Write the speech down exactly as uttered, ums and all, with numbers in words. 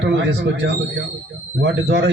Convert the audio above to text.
తీసుకొచ్చాం. వాటి ద్వారా.